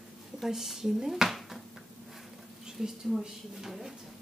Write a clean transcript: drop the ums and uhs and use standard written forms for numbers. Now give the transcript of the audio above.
Лосины. 6-8 лет.